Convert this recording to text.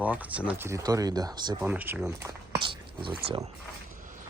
Це на територію йде всипана щебенка. З.